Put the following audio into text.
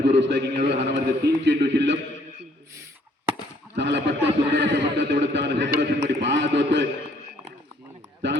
गुरु striking हाणामारीचे तीन चेंडू शिल्लक. चांगला फटका, सुंदर असा फटका, तेवढं चांगलं क्षेत्ररक्षण गडी बाद होतोय. चांगला.